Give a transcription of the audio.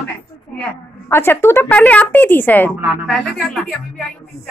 अच्छा, तू तो पहले आती थी शायद। पहले भी आती थी, अभी भी आई हूँ।